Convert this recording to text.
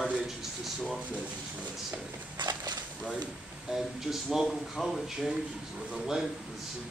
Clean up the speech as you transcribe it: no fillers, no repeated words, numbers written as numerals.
Edges to soft edges, let's say, right? And just local color changes, or the length of the